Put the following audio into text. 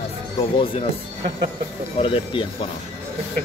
Dovozi nas, mora da je pijan ponovo.